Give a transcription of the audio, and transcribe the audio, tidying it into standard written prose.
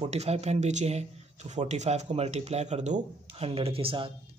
45 pen बेचे हैं, तो 45 को मल्टीप्लाई कर दो 100 के साथ।